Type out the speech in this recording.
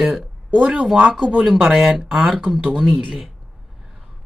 ഒരു വാക്കുപോലും പറയാൻ ആർക്കും തോന്നിയില്ലേ?